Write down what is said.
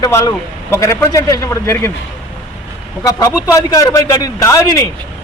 వాళ్ళు ఒక రిప్రజెంటేషన్ ఇవ్వడం జరిగింది. ఒక ప్రభుత్వ అధికారిపై జరిగిన దాడిని.